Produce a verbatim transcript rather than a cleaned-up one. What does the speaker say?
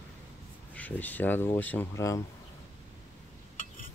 шестьдесят восемь грамм.